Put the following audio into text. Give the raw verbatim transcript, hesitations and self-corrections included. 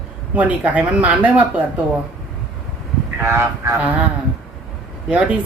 งวดนี้ก็ให้มันมันได้มาเปิดตัว ครับครับ อ่า เดี๋ยวที่